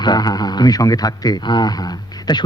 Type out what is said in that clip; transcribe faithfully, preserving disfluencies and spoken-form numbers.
হ্যাঁ, হ্যাঁ, হ্যাঁ। তুমি সঙ্গে থাকতে। হ্যাঁ হ্যাঁ। তা।